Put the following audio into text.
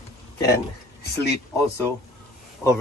Can sleep also.